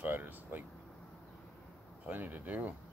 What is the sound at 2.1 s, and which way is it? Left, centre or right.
Speech, right.